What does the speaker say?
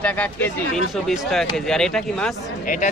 টাকা কেজি। 320 টাকা কেজি। আর এটা কি মাছ? এটা।